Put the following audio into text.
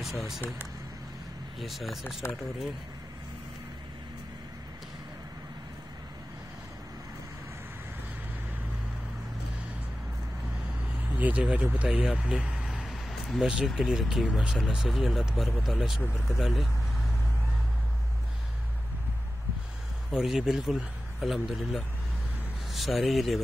साथ से ये साथ से स्टार्ट हो रहे हैं। ये जगह जो बताई है आपने मस्जिद के लिए रखी हुई माशाअल्लाह से जी, अल्लाह तबारक व तआला इसमें बरकत डाले। और ये बिल्कुल अल्हम्दुलिल्लाह सारे ये लेवल।